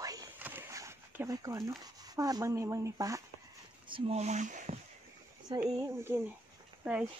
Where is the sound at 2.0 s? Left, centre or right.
Centre.